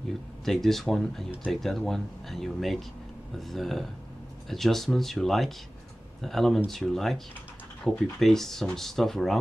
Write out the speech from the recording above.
You take this one and you take that one and you make the adjustments you like, the elements you like, copy paste some stuff around.